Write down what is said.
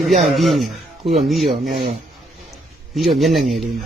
ပြရင်ပြီးနေခုတော့မီးတော့အများတော့မီးတော့မျက်နှာငယ်လေး။